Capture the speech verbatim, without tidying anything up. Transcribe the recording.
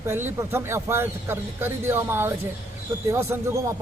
પહેલી પ્રથમ એફઆઈઆર કરી દેવામાં આવે છે. તો તેવા સંજોગોમાં.